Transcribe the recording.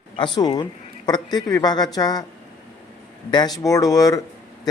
असून प्रत्येक विभागाच्या डॅशबोर्डवर.